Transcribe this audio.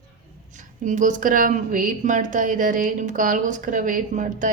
ನಿಮಗೋಸ್ಕರ ವೆಯ್ಟ್ ಮಾಡ್ತಾ ಇದ್ದಾರೆ, ನಿಮ್ಮ ಕಾಲ್ಗೋಸ್ಕರ ವೆಯ್ಟ್ ಮಾಡ್ತಾ.